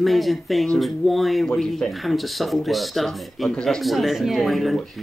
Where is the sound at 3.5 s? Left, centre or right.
Centre.